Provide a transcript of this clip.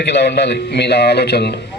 ఇలా ఉండాలి మీలా ఆలోచనలు.